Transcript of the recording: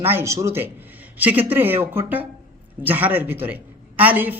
নাই শুরুতে, সেক্ষেত্রে এই অক্ষরটা জাহারের ভিতরে। আলিফ।